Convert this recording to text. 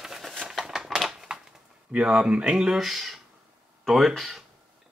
Wir haben Englisch, Deutsch.